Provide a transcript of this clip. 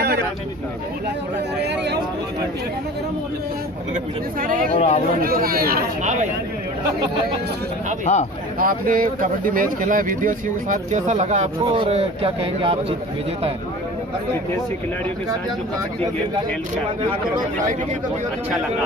हाँ, आपने कबड्डी मैच खेला है विदेशियों के साथ, कैसा लगा आपको और क्या कहेंगे, आप जीत विजेता है? विदेशी खिलाड़ियों के साथ जो कबड्डी गेम खेल कर बहुत अच्छा लगा।